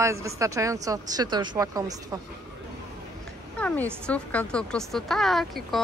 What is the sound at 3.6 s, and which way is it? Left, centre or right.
A woman's voice, centre.